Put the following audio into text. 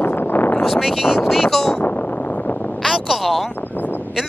And was making illegal alcohol in